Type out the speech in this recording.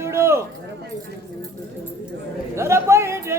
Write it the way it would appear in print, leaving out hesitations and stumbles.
ధరపై.